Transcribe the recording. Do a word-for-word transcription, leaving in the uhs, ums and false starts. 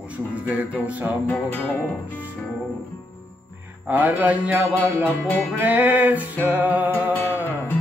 Sus dedos amorosos arañaba la pobreza.